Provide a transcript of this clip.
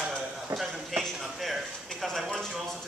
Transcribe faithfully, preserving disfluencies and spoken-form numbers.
A, a presentation up there because I want you also to.